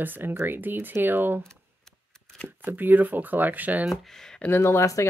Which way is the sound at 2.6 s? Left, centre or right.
Right.